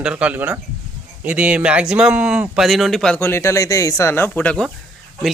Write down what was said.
Under call కూడా. ఇది maximum 10 నుండి 11 లీటర్లు అయితే ఇస్తుంది అన్న పూటకు.